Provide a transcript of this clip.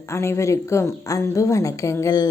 அனைவருக்கும் அன்பு வணக்கங்கள்.